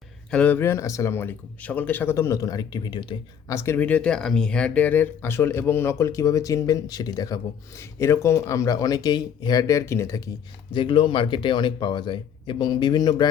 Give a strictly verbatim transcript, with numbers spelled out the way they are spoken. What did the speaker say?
Hello everyone, আসসালামু আলাইকুম। সকলকে স্বাগতম নতুন আরেকটি ভিডিওতে। আজকের ভিডিওতে আমি হেয়ার ড্রায়ারের আসল এবং নকল কিভাবে চিনবেন সেটি দেখাবো। এরকম আমরা অনেকেই হেয়ার ড্রায়ার কিনে থাকি, যেগুলো মার্কেটে অনেক পাওয়া যায় এবং বিভিন্ন ব্র্যান্ড।